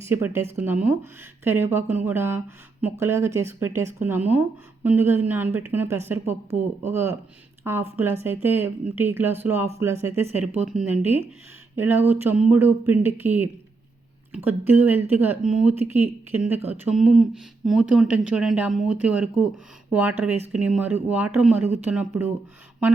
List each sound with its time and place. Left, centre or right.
0.0 s speech: centre